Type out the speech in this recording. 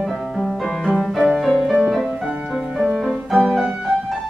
(no speech)